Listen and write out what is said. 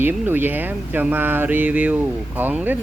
ยิ้มหนูแย้มจะมารีวิวของเล่น